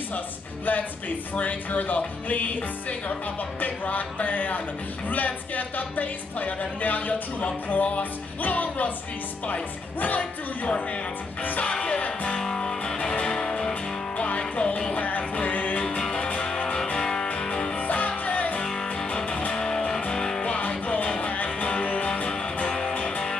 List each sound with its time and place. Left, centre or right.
0.7 s speech: left
11.6 s music: left
12.0 s music: left
12.5 s music: centre
14.1 s music: left
16.2 s music: left
16.4 s music: left
17.7 s music: left
18.6 s music: centre
19.0 s music: left
20.1 s music: centre
20.5 s music: left
22.7 s music: centre
23.0 s music: left